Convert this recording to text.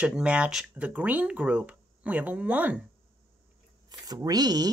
Should match the green group. We have a 1. 3.